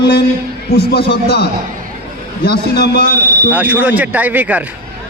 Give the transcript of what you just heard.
Pushpa Sardar, jersey number. শুরু হচ্ছে tiebreaker.